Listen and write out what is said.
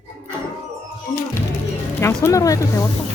그냥 손으로 해도 되겠다.